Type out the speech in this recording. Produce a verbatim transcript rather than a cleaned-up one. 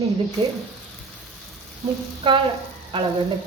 இதுக்கு முக்கால் அளவு, அந்த.